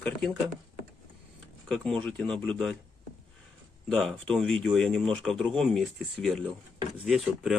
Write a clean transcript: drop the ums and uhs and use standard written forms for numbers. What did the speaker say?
Картинка, как можете наблюдать. Да, в том видео я немножко в другом месте сверлил. Здесь вот прям.